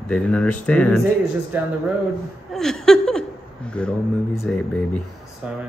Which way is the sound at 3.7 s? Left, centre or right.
Centre.